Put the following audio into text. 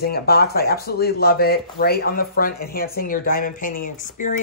Box. I absolutely love it. Right on the front, enhancing your diamond painting experience.